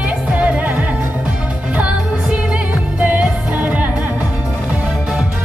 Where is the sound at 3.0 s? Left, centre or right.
Centre.